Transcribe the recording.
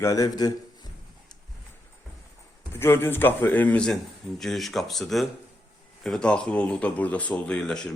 Evdir. Bu gördüyünüz qapı evimizin giriş qapısıdır. Evə daxil olduqda burada solda yerləşir.